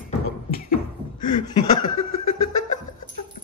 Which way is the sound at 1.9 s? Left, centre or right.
Left.